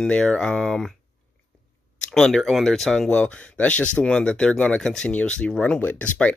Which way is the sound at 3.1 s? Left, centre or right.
Left.